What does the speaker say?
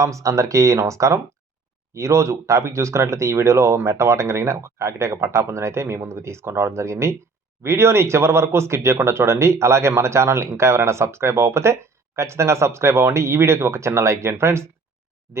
అందరికీ నమస్కారం. ఈరోజు టాపిక్ చూసుకున్నట్లయితే ఈ వీడియోలో మెట్టవాటం కలిగిన ఒక కాకిటేక పట్టాపుంజునైతే మీ ముందుకు తీసుకొని రావడం జరిగింది. వీడియోని చివరి వరకు స్కిప్ చేయకుండా చూడండి. అలాగే మన ఛానల్ ఇంకా ఎవరైనా సబ్స్క్రైబ్ అవ్వకపోతే ఖచ్చితంగా సబ్స్క్రైబ్ అవ్వండి. ఈ వీడియోకి ఒక చిన్న లైక్ చేయండి ఫ్రెండ్స్.